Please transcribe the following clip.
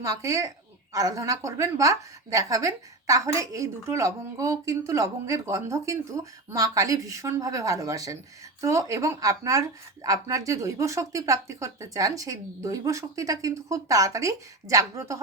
মাকে আরাধনা করবেন বা দেখাবেন, তাহলে এই দুটো লবঙ্গ কিন্তু, লবঙ্গের গন্ধ কিন্তু মা কালী ভীষণভাবে ভালোবাসেন। তো এবং আপনার আপনার যে দৈব শক্তি প্রাপ্তি করতে চান, সেই দৈব শক্তিটা কিন্তু খুব তাড়াতাড়ি জাগ্রত।